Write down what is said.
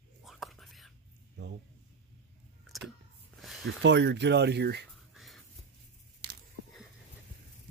Wanna go to my van? No. Let's go. You're fired. Get out of here.